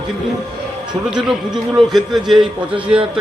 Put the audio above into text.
কিন্তু ছোট ছোট পুজোগুলোর ক্ষেত্রে যে এই 85,000 টাকা।